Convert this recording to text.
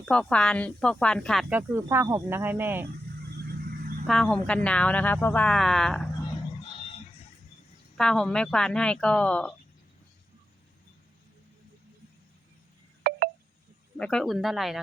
พ่อควานขาดก็คือผ้าห่มนะคะแม่ ผ้าห่มกันหนาวนะคะ เพราะว่า ผ้าห่มแม่ควานให้ก็ ไม่ค่อยอุ่นเท่าไหร่นะ